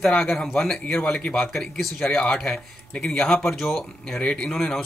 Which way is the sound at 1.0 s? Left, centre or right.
Left.